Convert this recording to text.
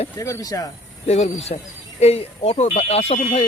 তেগর বিষয়। এই অটো আশরাফুল ভাই।